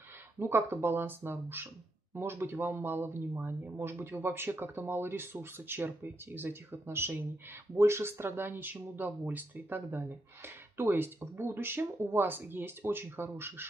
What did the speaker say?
Ну, как-то баланс нарушен. Может быть, вам мало внимания, может быть, вы вообще как-то мало ресурса черпаете из этих отношений, больше страданий, чем удовольствия и так далее. То есть в будущем у вас есть очень хороший